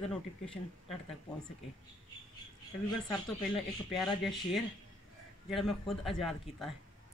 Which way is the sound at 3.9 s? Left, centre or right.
Centre.